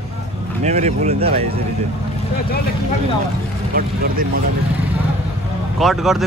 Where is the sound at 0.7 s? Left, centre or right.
Right.